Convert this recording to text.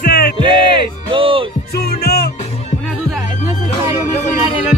3, 2, 1. Una duda, ¿es necesario mencionar el